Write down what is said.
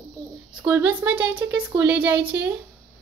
School બસમાં જાય છે કે સ્કૂલે જાય છે?